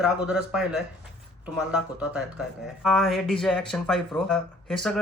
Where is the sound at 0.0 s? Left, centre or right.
Centre.